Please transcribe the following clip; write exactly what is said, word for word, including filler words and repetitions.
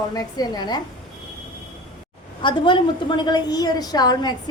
Maxi തന്നെയാണ്. അതുപോലെ മുത്തുമണികൾ, ഈ ഒരു ഷാൾ മാക്സി.